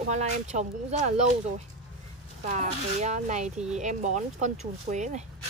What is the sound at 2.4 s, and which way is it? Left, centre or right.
Speech, right.